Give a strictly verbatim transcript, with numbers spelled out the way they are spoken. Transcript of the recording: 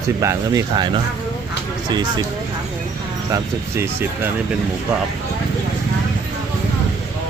สิบบาทก็มีขายเนาะ สี่สิบ สามสิบสี่สิบนะนี่เป็นหมูกรอบ